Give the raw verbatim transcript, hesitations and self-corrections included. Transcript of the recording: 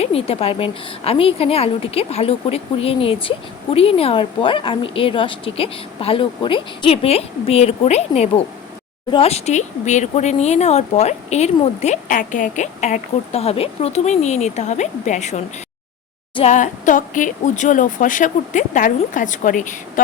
নিতে পারবেন। আমি এখানে আলুটিকে ভালো করে কুড়িয়ে নিয়েছি। কুড়িয়ে নেওয়ার পর আমি এর রসটিকে ভালো করে চেপে বের করে নেব। রসটি বের করে নিয়ে নেওয়ার পর এর মধ্যে একে একে অ্যাড করতে হবে। প্রথমে নিয়ে নিতে হবে বেসন, যা ত্বককে উজ্জ্বল ও ফর্সা করতে দারুণ কাজ করে।